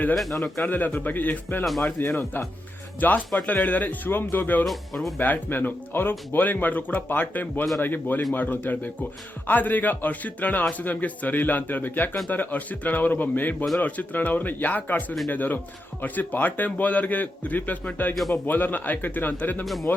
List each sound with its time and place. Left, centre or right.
0.6 s a man's voice: left
4.6 s speech: centre
5.2 s a man's voice: left
18.1 s speech: centre
18.4 s a man's voice: left
19.6 s speech: centre